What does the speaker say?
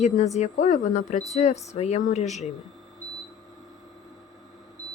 Згідно з якою воно працює в своєму режимі.